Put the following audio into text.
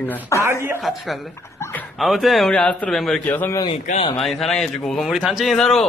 아니야. 같이 갈래? 아무튼 우리 아스트로 멤버 이렇게 6명이니까 많이 사랑해주고, 그럼 우리 단체 인사로.